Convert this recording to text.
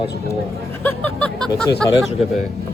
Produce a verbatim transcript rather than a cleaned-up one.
가지고 며칠 잘해주게 돼.